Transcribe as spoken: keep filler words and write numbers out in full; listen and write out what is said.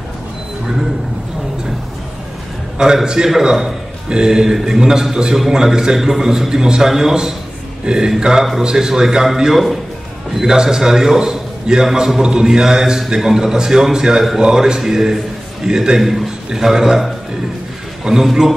Sí. A ver, sí es verdad. Eh, en una situación como la que está el club en los últimos años, eh, en cada proceso de cambio, gracias a Dios, llegan más oportunidades de contratación, sea de jugadores y de, y de técnicos. Es la verdad. Eh, cuando un club